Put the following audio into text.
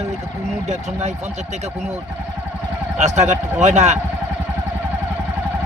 কোনো দেখশন নাই, পঞ্চায়েত থেকে কোনো রাস্তাঘাট হয় না।